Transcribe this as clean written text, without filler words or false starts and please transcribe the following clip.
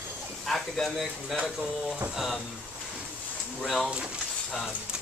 Academic, medical realm.